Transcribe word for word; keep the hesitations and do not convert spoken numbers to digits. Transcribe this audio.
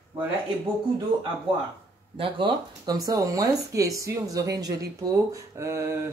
Voilà, et beaucoup d'eau à boire. D'accord? Comme ça, au moins, ce qui est sûr, vous aurez une jolie peau. Euh,